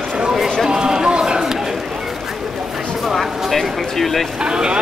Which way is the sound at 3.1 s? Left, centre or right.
Centre.